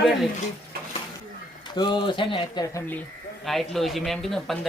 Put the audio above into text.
તો છે ને અત્યારે ફેમિલી આ એટલું હજી મેં એમ કીધું 15.